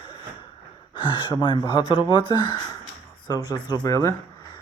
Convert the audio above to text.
Ще маємо багато роботи. Це вже зробили.